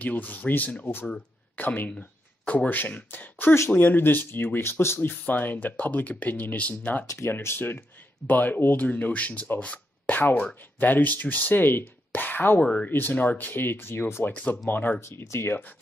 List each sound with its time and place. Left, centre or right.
0.0 s speech: left
7.2 s speech: left
12.5 s speech: centre
12.9 s speech: left
14.2 s speech: left
15.0 s speech: left